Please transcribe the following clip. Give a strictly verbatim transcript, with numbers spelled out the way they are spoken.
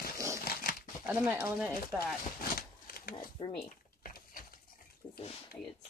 Out of My Element is back. That's for me. Because I get